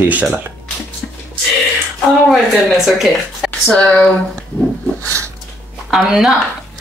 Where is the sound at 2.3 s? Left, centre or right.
Centre.